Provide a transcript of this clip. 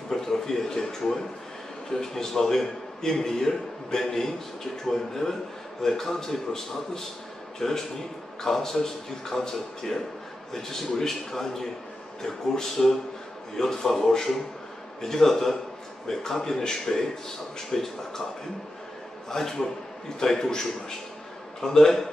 Hipertrofia që e quajmë, që është një zmadhim i mirë, beninj, siç e quajmë neve, dhe kanceri i prostatës, që është një kancer si gjithë kanceret e tjerë dhe që sigurisht ka një dekurs jo të favorshëm, megjithatë me kapjen e shpejtë, sa më shpejt që ta kapim, aq më i trajtueshëm është. Prandaj.